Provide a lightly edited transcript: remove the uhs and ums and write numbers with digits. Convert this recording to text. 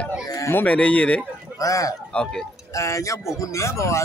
Mo mene yere? Okay. Nya bo kun ne ba.